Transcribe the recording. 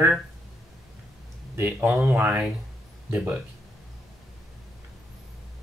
The online debug.